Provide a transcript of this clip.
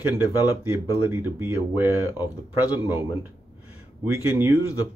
Can develop the ability to be aware of the present moment, we can use the